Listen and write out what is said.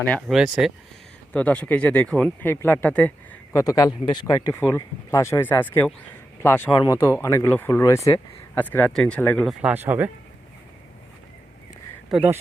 মানে রয়েছে। তো দর্শক, এই যে দেখুন, এই ফ্ল্যাটটাতে গতকাল বেশ কয়েকটি ফুল ফ্লাশ হয়েছে, আজকেও ফ্লাশ হওয়ার মতো অনেকগুলো ফুল রয়েছে। আজকে রাত্রে ইনশাল্লাহ এগুলো ফ্লাশ হবে। তো দর্শক।